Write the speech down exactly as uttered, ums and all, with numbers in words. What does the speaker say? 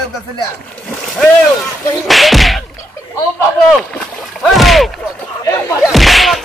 ओ बाबू।